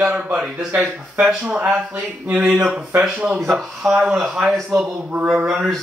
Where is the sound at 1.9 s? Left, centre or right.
Right.